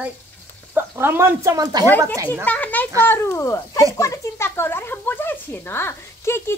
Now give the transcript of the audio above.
तऽ रमन चमन तऽ हेबाक चाही ना। चिंता नहीं करू, कनिको नहि चिंता करू। अरे हम बुझै छियै ना के की।